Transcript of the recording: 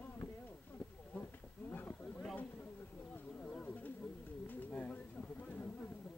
네.